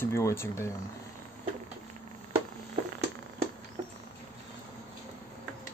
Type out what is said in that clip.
Антибиотик даем.